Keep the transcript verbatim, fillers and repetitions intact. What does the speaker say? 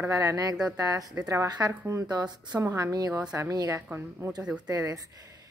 Anécdotas, de trabajar juntos. Somos amigos, amigas con muchos de ustedes.